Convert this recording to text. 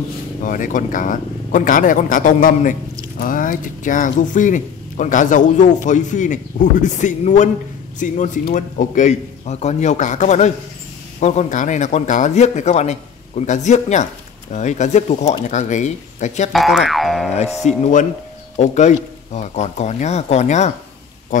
Rồi đây con cá. Con cá này là con cá tàu ngầm này. Đấy, cha rô phi này. Con cá dấu rô phấy phi này. Ui, xịn luôn, xịn luôn, xịn luôn. Ok. Rồi còn nhiều cá các bạn ơi. Con cá này là con cá diếc này các bạn này. Con cá diếc nhá. Đấy, cá diếc thuộc họ nhà cá ghế, cá chép nha các bạn. Đấy, xịn luôn. Ok. Rồi còn nhá, còn nhá. Còn.